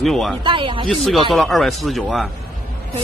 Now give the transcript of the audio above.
6万，第四个做了249万。